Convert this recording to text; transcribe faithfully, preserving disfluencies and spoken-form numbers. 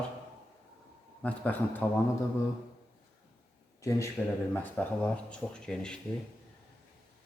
Mətbəxin tavanıdır bu. Geniş belə bir mətbəxi var, çox genişdir.